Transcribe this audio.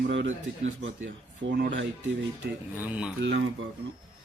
கேமராவோட திக்னஸ் பார்த்தியா? ஃபோனோட ஹைட்டு, வெயிட்டு எல்லாமே பார்க்கணும்.